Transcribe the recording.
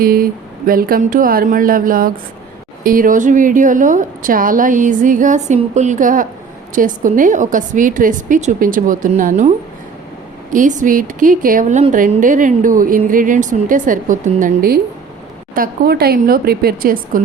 Welcome to Arumalla vlogs. ఈరోజు వీడియోలో చాలా ఈజీగా సింపుల్గా చేసుకునే ఒక స్వీట్ రెసిపీ చూపించబోతున్నాను. ఈ స్వీట్కి కేవలం రెండే రెండు ఇంగ్రీడియంట్స్ ఉంటే సరిపోతుందండి. తక్కువ టైంలో ప్రిపేర్ చేసుకునే.